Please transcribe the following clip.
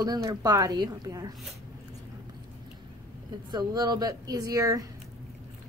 In their body. It's a little bit easier.